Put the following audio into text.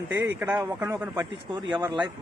అంటే ఇక్కడ ఒకరినొకరిని పట్టించుకోరు, ఎవరి లైఫ్.